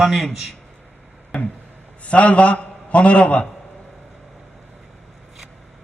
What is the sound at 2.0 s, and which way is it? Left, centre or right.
A man's voice, left.